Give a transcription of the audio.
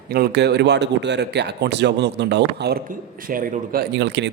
നിങ്ങൾക്ക് ഒരുപാട് കൂട്ടുകാരൊക്കെ അക്കൗണ്ട്സ് ജോബ് നോക്കുന്നുണ്ടാവും, അവർക്ക് ഷെയർ ചെയ്ത് കൊടുക്കുക. നിങ്ങൾക്കിനി.